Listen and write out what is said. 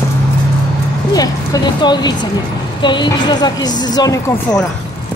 Je, kad je to odricanje. To je izlazak iz zone komfora.